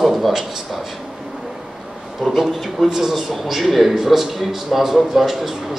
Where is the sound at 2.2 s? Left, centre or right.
Centre.